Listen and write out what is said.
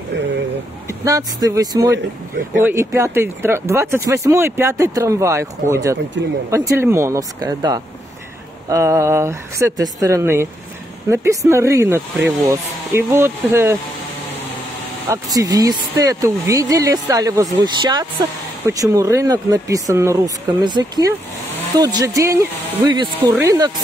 15, 8 ой, и 5, 28 и 5 трамвай ходят. Пантелеймоновская, да. С этой стороны написано «Рынок привоз». И вот активисты это увидели, стали возмущаться, почему рынок написан на русском языке. В тот же день вывеску «Рынок»